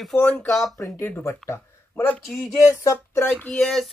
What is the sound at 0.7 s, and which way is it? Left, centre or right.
Speech, left.